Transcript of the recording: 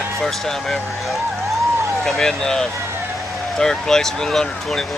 First time ever, you know, come in third place, a little under 21.